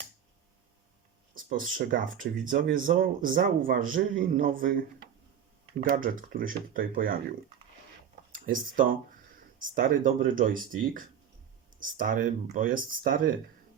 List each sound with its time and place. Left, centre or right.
1.3 s a man's voice: right
8.3 s a man's voice: right
11.8 s a man's voice: right